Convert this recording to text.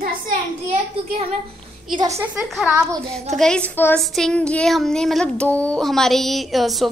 इधर से एंट्री है क्योंकि हमें इधर से फिर खराब हो जाएगा। तो guys first thing ये हमने मतलब दो हमारे ये।